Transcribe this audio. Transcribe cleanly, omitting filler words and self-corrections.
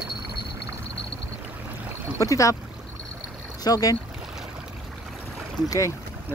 Put it up. Show again. Okay.